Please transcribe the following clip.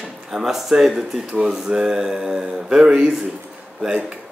I must say that it was very easy. Like.